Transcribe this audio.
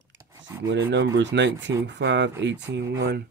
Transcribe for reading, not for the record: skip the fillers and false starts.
See winning numbers 19-5, 18-1.